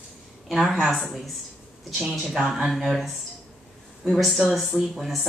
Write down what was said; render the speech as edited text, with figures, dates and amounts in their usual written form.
In our house, at least, the change had gone unnoticed. We were still asleep when the sun.